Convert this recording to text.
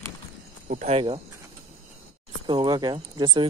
उठाएगा। इस पर होगा क्या, जैसे भी।